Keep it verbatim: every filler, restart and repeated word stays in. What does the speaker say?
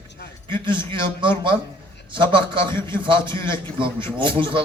Gündüz giyiyorum normal. Sabah kalkıyorum ki Fatih Ürek gibi olmuşum. Omuzlar.